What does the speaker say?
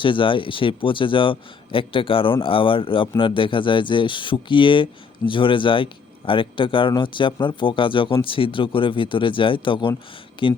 যায়, সেই পচে যাওয়া একটা কারণ। আবার আপনার দেখা যায় যে শুকিয়ে ঝরে যায়। আরেকটা কারণ হচ্ছে আপনার পোকা যখন ছিদ্র করে ভিতরে যায় তখন কিন্তু।